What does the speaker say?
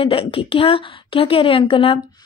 क्या क्या कह रहे हैं अंकल आप?